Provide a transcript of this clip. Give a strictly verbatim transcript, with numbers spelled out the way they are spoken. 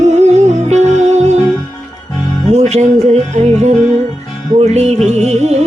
முழங்கு அழல் ஒளி.